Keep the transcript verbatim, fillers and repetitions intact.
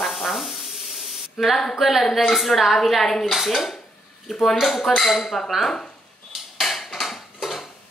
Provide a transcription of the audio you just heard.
பார்க்கலாம். நல்லா குக்கரில் இருந்த விசிலோட ஆவியில் அடங்கிடுச்சு. இப்போ வந்து குக்கர் திறந்து பார்க்கலாம்.